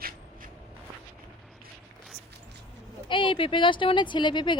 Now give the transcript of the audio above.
এই পেঁপে গাছটা মানে ছেলে পেঁপে।